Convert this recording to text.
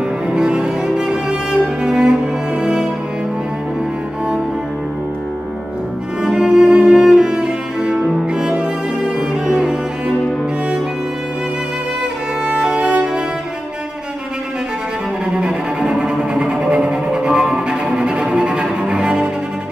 (no speech)